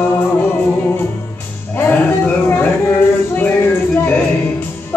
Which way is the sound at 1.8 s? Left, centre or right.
Left.